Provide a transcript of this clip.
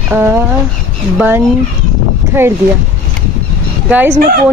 बंद कर दिया। गाइस मैं फ़ोन।